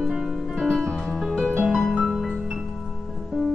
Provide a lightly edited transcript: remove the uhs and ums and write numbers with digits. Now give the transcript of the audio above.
(no speech)